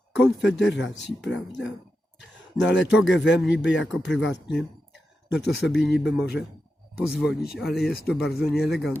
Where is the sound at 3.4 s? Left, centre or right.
Left.